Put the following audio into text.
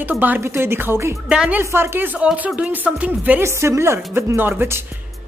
तो बाहर भी तो ये दिखाओगे। Daniel Farke is also doing something very similar with Norwich.